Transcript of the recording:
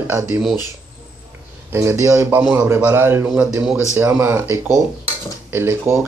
Adimús. En el día de hoy vamos a preparar un adimú que se llama Eco. El Eco.